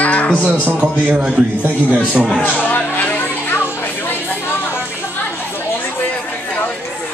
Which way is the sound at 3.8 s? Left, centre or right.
Left.